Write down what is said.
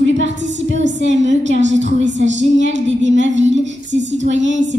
Voulu participer au CME car j'ai trouvé ça génial d'aider ma ville, ses citoyens et ses